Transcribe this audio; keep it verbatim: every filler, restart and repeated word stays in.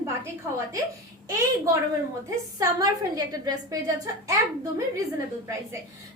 Batik হওয়াতে এই গরমের মধ্যে সামার ফ্রেন্ডলি একটা ড্রেস পেয়ে যাচ্ছ একদমই রিজনেবল প্রাইসে।